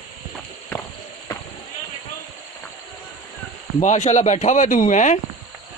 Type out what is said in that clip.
माशाल्लाह बैठा हुआ तू है।